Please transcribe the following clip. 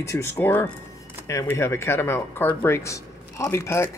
Scorer, and we have a Catamount Card Breaks Hobby Pack.